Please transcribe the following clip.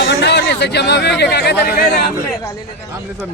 जमा.